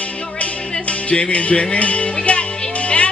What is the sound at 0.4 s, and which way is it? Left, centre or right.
Music, left.